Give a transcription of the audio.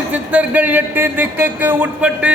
சித்தர்கள் 8 திக்குக்கு உட்பட்டு.